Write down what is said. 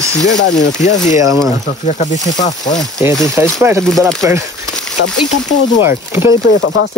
De verdade mesmo, eu queria ver ela, mano. Ela só fica a cabecinha pra fora. É, tem que ficar esperta, grudar na perna. Tá... Eita porra, Duarte. Peraí, peraí, afasta.